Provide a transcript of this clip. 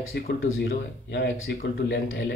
X equal to 0 है, यहाँ x equal to length L है।